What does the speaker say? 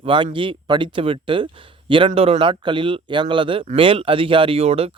வாங்கி படித்துவிட்டு இரண்டொரு நாட்களில் எங்களது மேல் அதிகாரியோடு.